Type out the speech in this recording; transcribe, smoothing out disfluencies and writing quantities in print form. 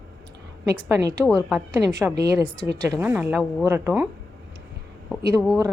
Mix பண்ணிவிட்டு ஒரு 10 நிமிஷம் அப்படியே ரெஸ்ட் விட்டுடுங்க. நல்லா ஊறட்டும். இது ஊற.